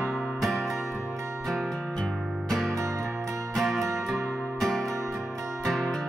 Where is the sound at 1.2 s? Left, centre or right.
Right.